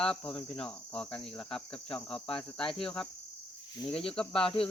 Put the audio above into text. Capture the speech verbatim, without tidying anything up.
ครับพอเป็นพี่น้องพอกันอีกแล้วครับกับช่องเขาปลาสไตล์เที่ยวครับ วันนี้ก็อยู่กับบ่าวเที่ยว.